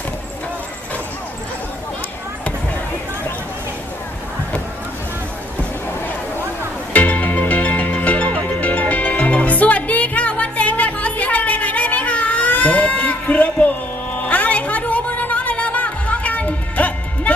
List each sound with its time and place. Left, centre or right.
6.9 s music: left